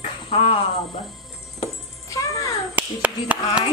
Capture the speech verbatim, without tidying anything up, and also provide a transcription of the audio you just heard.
Cob. Cow. Did you do the I?